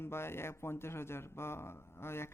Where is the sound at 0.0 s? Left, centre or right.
Left.